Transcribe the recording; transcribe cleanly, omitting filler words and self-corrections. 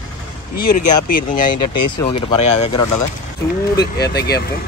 ഈ ഒരു ഗ്യാപ്പിൽ ഇരുന്ന് ഞാൻ ഇതിന്റെ ടേസ്റ്റ് നോക്കിയിട്ട് പറയാം എങ്ങനെ ഉണ്ടത്. ചൂട് ഏത്തയ്ക്കപ്പം.